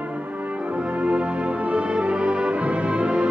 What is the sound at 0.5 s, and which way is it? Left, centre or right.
Music, right.